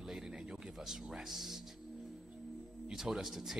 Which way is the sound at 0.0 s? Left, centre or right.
Centre.